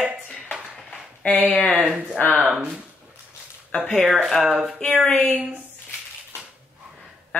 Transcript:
And a pair of earrings.